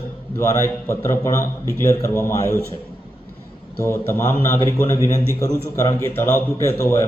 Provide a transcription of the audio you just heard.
દ્વારા એક પત્ર પણ ડિક્લેર કરવામાં આવ્યો છે. તો તમામ નાગરિકોને વિનંતી કરું છું, કારણ કે તળાવ તૂટે તો.